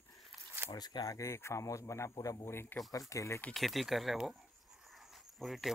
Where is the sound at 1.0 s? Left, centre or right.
Left.